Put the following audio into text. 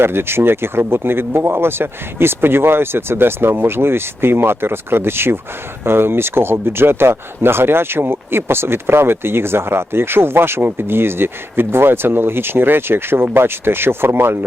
Твердять, що ніяких робот не відбувалося, і сподіваюся, це дасть нам можливість впіймати розкрадачів міського бюджету на гарячому і відправити їх за грати. Якщо в вашому під'їзді відбуваються аналогічні речі, якщо ви бачите, що формально